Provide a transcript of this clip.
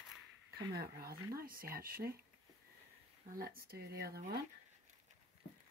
Come out rather nicely actually. Now let's do the other one.